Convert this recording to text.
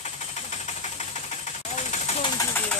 Son gibi.